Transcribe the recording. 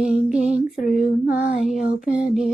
Singing through my open.